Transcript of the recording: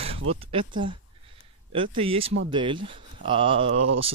Вот это и есть модель.